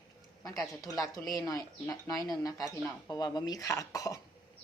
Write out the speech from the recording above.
มันก็จะทุลักทุเลหน่อยน้อยหนึ่งนะคะ พี่น้องเพราะว่าบ่มีขากล้อง